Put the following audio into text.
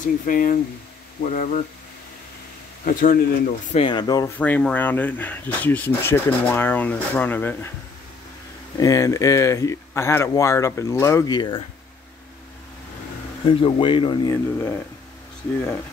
Fan, whatever. I turned it into a fan. I built a frame around it, just used some chicken wire on the front of it. And I had it wired up in low gear. There's a weight on the end of that. See that?